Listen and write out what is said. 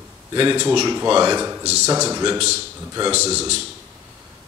The only tools required is a set of grips and a pair of scissors.